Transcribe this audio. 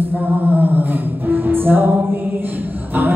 Mom, tell me.